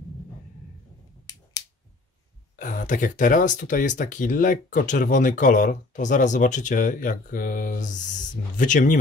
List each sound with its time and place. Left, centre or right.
2.5 s speech: left